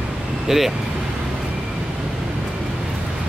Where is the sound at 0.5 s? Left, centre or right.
Centre.